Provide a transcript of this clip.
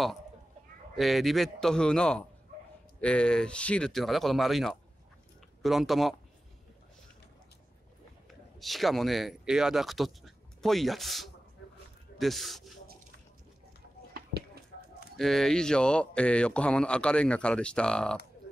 リベット風の、シールっていうのかな、この丸いの。フロントも。しかもね、エアダクトっぽいやつです。以上、横浜の赤レンガからでした。